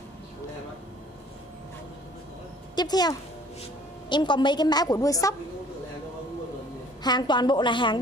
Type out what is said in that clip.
Tiếp theo em có mấy cái mã của đuôi sóc. Hàng toàn bộ là hàng.